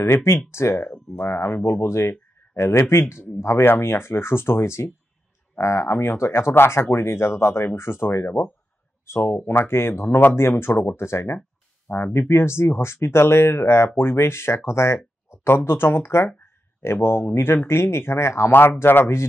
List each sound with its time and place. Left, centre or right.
0.0 s speech: left
18.5 s speech: left